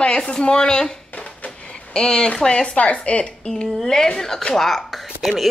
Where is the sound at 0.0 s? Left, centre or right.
Left.